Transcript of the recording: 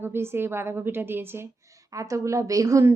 সেই বাঁধাকপিটা দিয়েছে, এতগুলা বেগুন।